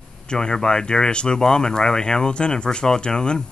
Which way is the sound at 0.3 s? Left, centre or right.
Left.